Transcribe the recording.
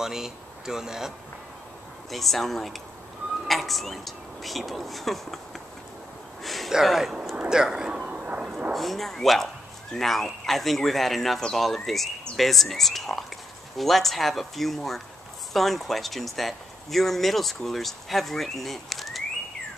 Money doing that. They sound like excellent people. They're all right. They're all right. Well, now, I think we've had enough of all of this business talk. Let's have a few more fun questions that your middle schoolers have written in.